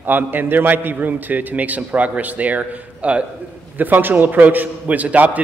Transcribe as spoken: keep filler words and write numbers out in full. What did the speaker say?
Um, and there might be room to, to make some progress there. Uh, the functional approach was adopted.